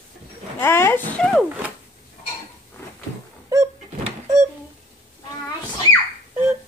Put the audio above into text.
Ashoo! Oop, oop. Oop.